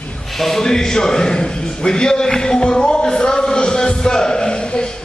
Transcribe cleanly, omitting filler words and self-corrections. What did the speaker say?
Посмотри еще раз. Вы делаете кувырок и сразу должны встать.